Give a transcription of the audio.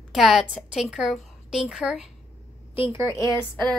Cat Tinker is.